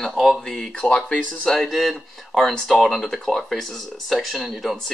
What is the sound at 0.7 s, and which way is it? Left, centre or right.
Speech, left.